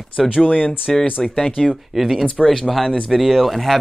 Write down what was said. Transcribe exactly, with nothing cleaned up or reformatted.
So Julian, seriously, thank you. You're the inspiration behind this video, and having